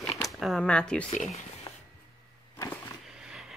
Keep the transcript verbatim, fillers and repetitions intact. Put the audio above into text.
Uh, Matthew C.